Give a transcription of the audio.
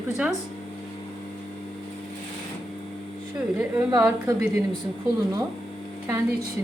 Yapacağız. Şöyle ön ve arka bedenimizin kolunu kendi içinde.